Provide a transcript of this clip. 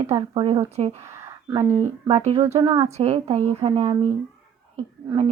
তারপরে হচ্ছে মানে বাটির ওজনও আছে, তাই এখানে আমি মানে।